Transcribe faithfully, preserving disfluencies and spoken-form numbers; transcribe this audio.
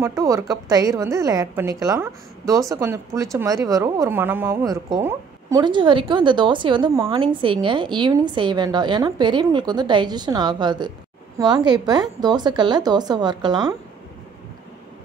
மட்டும் ஒரு கப் தயிர் வந்து இதில் ஆட் பண்ணிக்கலாம். தோசை கொஞ்சம் புளிச்ச மாதிரி வரும், ஒரு மணமாகவும் இருக்கும். முடிஞ்ச வரைக்கும் இந்த தோசையை வந்து மார்னிங் செய்யுங்க, ஈவினிங் செய்ய வேண்டாம். ஏன்னா பெரியவங்களுக்கு வந்து டைஜஷன் ஆகாது. வாங்க இப்போ தோசைக்கல்ல தோசை வார்க்கலாம்.